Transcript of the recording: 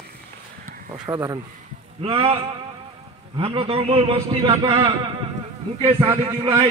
অসাধারণ। र हाम्रो दौमल बस्तीबाट मुकेश आलीज्यूलाई।